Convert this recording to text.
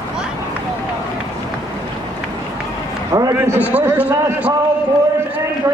All right, this is first and last call, boys and girls.